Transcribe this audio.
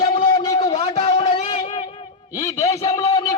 నీకు వాటా ఉన్నది, ఈ దేశంలో నీకు.